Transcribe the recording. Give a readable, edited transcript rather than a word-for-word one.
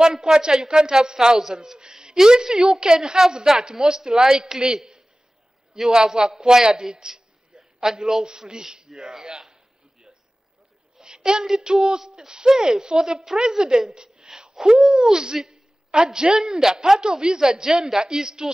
One kwacha, you can't have thousands. If you can have that, most likely you have acquired it unlawfully. And to say for the president, whose agenda, part of his agenda is to